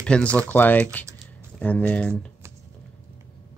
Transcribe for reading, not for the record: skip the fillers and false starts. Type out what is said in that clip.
Pins look like, and then